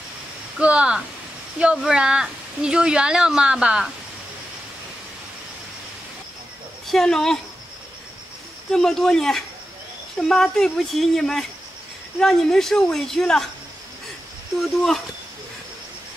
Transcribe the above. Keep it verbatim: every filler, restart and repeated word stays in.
哥，要不然你就原谅妈吧。天龙，这么多年，是妈对不起你们，让你们受委屈了。多多。